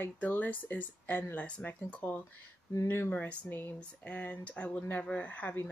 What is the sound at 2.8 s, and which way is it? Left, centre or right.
Speech, left.